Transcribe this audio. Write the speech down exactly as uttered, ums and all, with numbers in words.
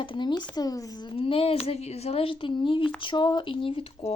На місце, з- не заві- залежати ні від чого і ні від кого.